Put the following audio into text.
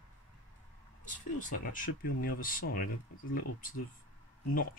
This feels like that should be on the other side. There's a little sort of notch.